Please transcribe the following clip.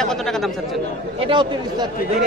কত টাকা দাম চাচ্ছেন? এটাও 30 চাচ্ছি।